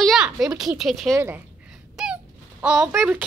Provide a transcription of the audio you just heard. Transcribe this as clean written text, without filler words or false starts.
Yeah, Baby King take care of that. Oh, Baby.